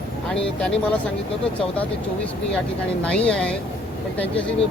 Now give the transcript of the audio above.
आणि त्यांनी मला सांगितलं होतं 14 ते 24 मी या ठिकाणी नाही आहे, पण त्यांच्याशी मी.